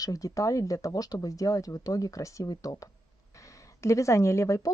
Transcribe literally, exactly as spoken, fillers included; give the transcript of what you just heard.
Деталей для того, чтобы сделать в итоге красивый топ. Для вязания левой